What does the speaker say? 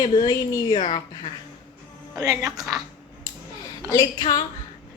Maybelline New York ค่ะ อะไรนะคะ ลิปเขา